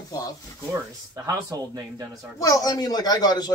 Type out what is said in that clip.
Of course. The household name, Dennis Arkhipov. Well, I mean, like, I got his,